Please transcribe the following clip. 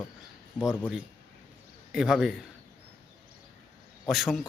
বরবরি, এভাবে অসংখ্য।